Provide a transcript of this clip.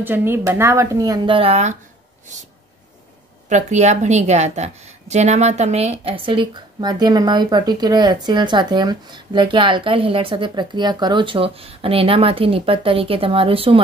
હેલોજનની બનાવટની અંદર આ પ્રક્રિયા ભણી ગયા હતા, જેનામાં તમે એસિડિક માધ્યમ, એમાં બી પર્ટિક્યુલર HCl સાથે, એટલે કે આલ્કાઇલ હેલાઇડ સાથે પ્રક્રિયા કરો છો અને એનામાંથી નિપજ તરીકે તમારું શું